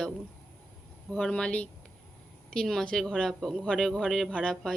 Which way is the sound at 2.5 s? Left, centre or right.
Centre.